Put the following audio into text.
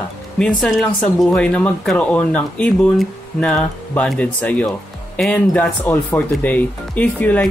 Minsan lang sa buhay na magkaroon ng ibon na bonded sa'yo. And that's all for today. If you like